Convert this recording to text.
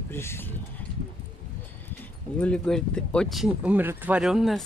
Пришли. Юля говорит, ты очень умиротворенная.